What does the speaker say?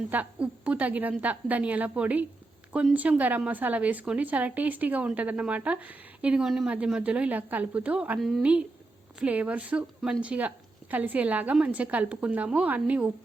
ఉప్పు తగినంత ధనియాల పొడి, కొంచెం గరం మసాలా వేసుకోండి, చాలా టేస్టీగా ఉంటుంది అన్నమాట. ఇదిగోండి మధ్య మధ్యలో ఇలా కలుపుతూ అన్ని ఫ్లేవర్స్ మంచిగా కలిసేలాగా మంచిగా కలుపుకుందాము. అన్నీ.